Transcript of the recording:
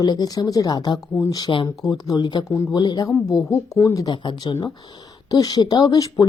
চলে গেছিলাম হচ্ছে রাধাকুণ্ড, শ্যামকুণ্ড, ললিতা কুণ্ড বলে এরকম বহু কুণ্ড দেখার জন্য। তো সেটাও বেশ।